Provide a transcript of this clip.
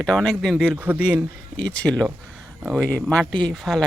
এটা অনেক দিন দীর্ঘদিন ছিল, ওই মাটি ফালা।